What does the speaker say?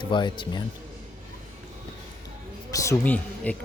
İhtiva etmeyen psumi.